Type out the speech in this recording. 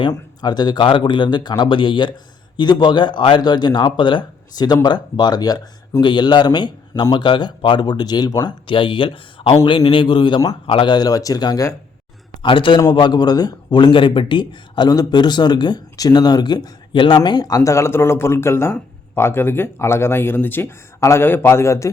அடுத்தது காரைக்குடியிலேருந்து கணபதி ஐயர். இது போக 1940 சிதம்பர பாரதியார். இவங்க எல்லாருமே நமக்காக பாடுபட்டு ஜெயில் போன தியாகிகள். அவங்களையும் நினைவுகூரும் விதமாக அழகாக இதில் வச்சுருக்காங்க. அடுத்தது நம்ம பார்க்க போகிறது ஒழுங்கரை பெட்டி. அதில் வந்து பெருசும் இருக்குது, சின்னதும் இருக்குது. எல்லாமே அந்த காலத்தில் உள்ள பொருட்கள் தான். பார்க்கறதுக்கு அழகாக தான் இருந்துச்சு. அழகாகவே பாதுகாத்து.